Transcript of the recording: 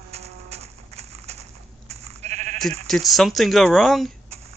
Did something go wrong?